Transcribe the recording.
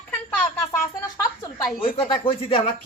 একখান কাঁচা আছে না, সব চুল পাই। ওই কথা কইছি যে আমার।